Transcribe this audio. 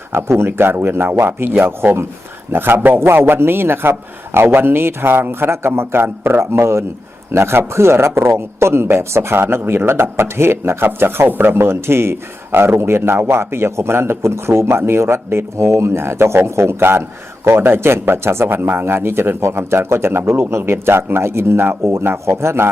ผู้อำนวยการโรงเรียนนาว่าพิทยาคมนะครับ บอกว่าวันนี้นะครับวันนี้ทางคณะกรรมการประเมินนะครับเพื่อรับรองต้นแบบสภานักเรียนระดับประเทศนะครับ จะเข้าประเมินที่โรงเรียนนาว่าพิทยาคมนั้นคุณครูมณีรัตน์เดชโฮมเจ้าของโครงการ ก็ได้แจ้งประชาสัมพันธ์มางานนี้เจริญพรคำจารย์ก็จะนำลูกๆนักเรียนจากนาอินนาโอนาขอพัฒนา